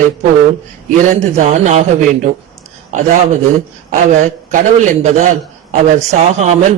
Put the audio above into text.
போல் இறந்துதான் ஆக வேண்டும். அதாவது அவர் கடவுள் என்பதால் அவர் சாகாமல்.